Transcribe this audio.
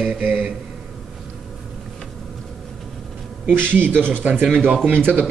uscito sostanzialmente, o ha cominciato a